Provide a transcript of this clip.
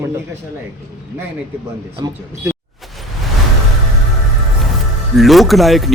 मी कशाला हे करू? नाही नाही, ते बंद आहे. Switch off. Loknayak.